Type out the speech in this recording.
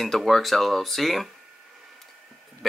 The Works LLC.